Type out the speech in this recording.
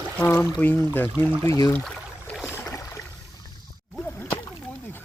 안 보인다, 안 보여.